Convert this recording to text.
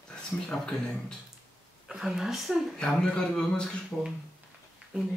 Das hat mich abgelenkt. Von was denn? Wir haben ja gerade über irgendwas gesprochen. Nee.